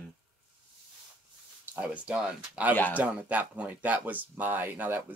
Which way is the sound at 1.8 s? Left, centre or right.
Centre.